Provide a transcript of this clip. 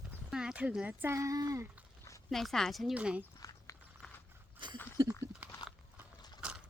มาถึงแล้วจ้า ในสาฉันอยู่ไหน